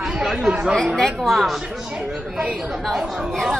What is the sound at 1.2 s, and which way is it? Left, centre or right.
Speech, centre.